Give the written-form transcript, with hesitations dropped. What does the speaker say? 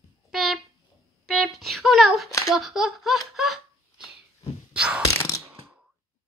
Beep, beep. Oh no! Oh.